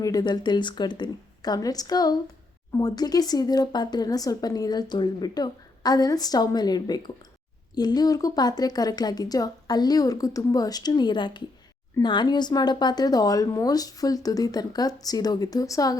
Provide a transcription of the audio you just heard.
ವಿಡಿಯೋದಲ್ಲಿ ತಿಳಿಸ್ಕೊಡ್ತೀನಿ. Come, let's go. ಮೊದಲಿಗೆ ಸೀದಿರೋ ಪಾತ್ರೆನ ಸ್ವಲ್ಪ ನೀರಲ್ಲಿ ತೊಳೆದ್ಬಿಟ್ಟು ಅದನ್ನು ಸ್ಟವ್ ಮೇಲೆ ಇಡಬೇಕು. ಎಲ್ಲಿವರೆಗೂ ಪಾತ್ರೆ ಕರಕಲಾಗಿದೆಯೋ ಅಲ್ಲಿವರೆಗೂ ತುಂಬ ಅಷ್ಟು ನೀರು ಹಾಕಿ. ನಾನು ಯೂಸ್ ಮಾಡೋ ಪಾತ್ರೆದು ಆಲ್ಮೋಸ್ಟ್ ಫುಲ್ ತುದಿ ತನಕ ಸೀದೋಗಿತ್ತು. ಸೊ.